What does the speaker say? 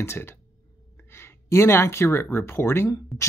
Inaccurate reporting.